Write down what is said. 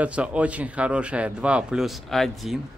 Очень хорошая 2 плюс 1.